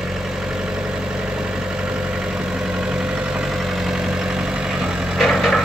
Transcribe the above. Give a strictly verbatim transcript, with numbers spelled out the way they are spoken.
(no speech)